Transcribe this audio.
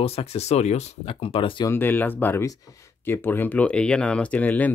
Los accesorios a comparación de las Barbies, que por ejemplo ella nada más tiene lentes.